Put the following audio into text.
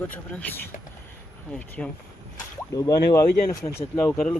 છો ફ્રેન્ડ્સ, અહીંથી આમ ડોબાને એવું આવી જાય ને ફ્રેન્ડ્સ, એટલે આવું કરેલું.